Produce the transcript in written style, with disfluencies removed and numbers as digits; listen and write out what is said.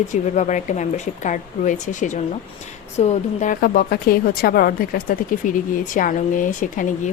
ত্রিবের বাবার একটা membership card রয়েছে সেজন্য। সো ধুমধারাক্কা বকা খেয়ে হচ্ছে আবার অর্ধেক রাস্তা থেকে ফিরে গিয়েছি আড়ংয়ে। সেখানে গিয়ে